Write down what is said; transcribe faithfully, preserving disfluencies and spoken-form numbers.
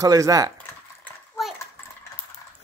Color is that? White.